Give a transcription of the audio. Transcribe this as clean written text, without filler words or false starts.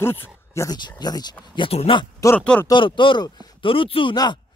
Toruțu, ia de aici, ia de aici, ia Toru, na, Toro, Toro, Toro, Toro, Toruțu, na.